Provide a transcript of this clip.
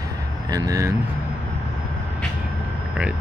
And then right